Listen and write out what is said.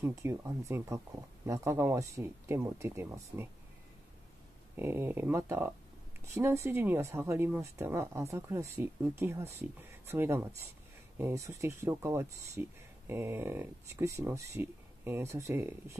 緊急安全確保、中川市でも出てますね。また、避難指示には下がりましたが、朝倉市、うきは市、添田町、そして広川市、筑紫野市、そして